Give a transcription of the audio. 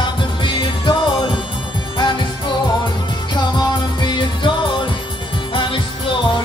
To be adored and explored. Come on and be adored and explored.